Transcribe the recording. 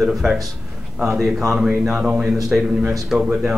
That affects the economy, not only in the state of New Mexico, but down.